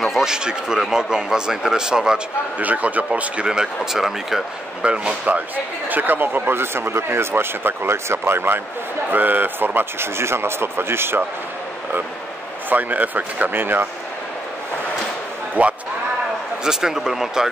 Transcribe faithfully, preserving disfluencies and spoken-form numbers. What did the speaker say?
Nowości, które mogą Was zainteresować, jeżeli chodzi o polski rynek, o ceramikę Belmont Tiles. Ciekawą propozycją według mnie jest właśnie ta kolekcja Prime Lime w formacie sześćdziesiąt na sto dwadzieścia. Fajny efekt kamienia, gładki. Ze standu Belmont Tiles.